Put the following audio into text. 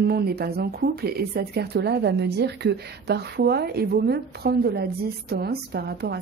Le monde n'est pas en couple et cette carte-là va me dire que parfois il vaut mieux prendre de la distance par rapport à